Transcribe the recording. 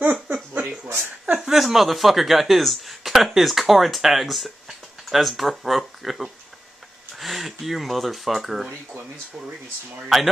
Boricua. This motherfucker got his card tags as Baroque. You motherfucker. Boricua means Puerto Rican, smart. I know.